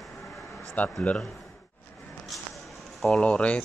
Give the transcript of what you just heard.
Stadler, kolore.